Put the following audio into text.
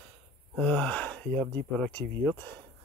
Ich habe Deeper aktiviert.